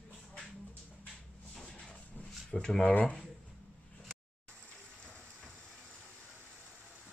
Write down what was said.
For tomorrow.